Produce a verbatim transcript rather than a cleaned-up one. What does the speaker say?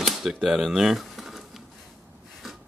Stick that in there.